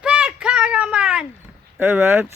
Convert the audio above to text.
Süper kahraman. Evet.